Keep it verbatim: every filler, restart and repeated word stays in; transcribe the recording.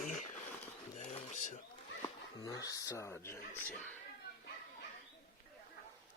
І дивимося на саджанці.